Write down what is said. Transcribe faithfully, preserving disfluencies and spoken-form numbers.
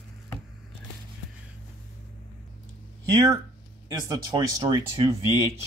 Here is the Toy Story two V H